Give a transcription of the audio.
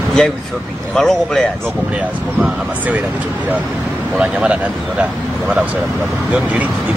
Ya Ethiopia, ma local players. Local players, koma amasewera ndithu mpira. Ola anyamata anambiri ota anyamata akusewera mpira bwino. Ndiyo ndi ligi.